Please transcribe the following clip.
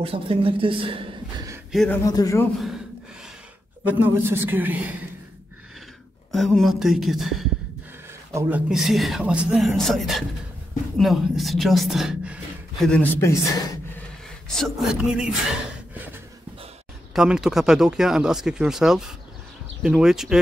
Or something like this. Here another room, but no, it's so scary. I will not take it. Oh, let me see what's there inside. No, it's just hidden space. So let me leave. Coming to Cappadocia and asking yourself in which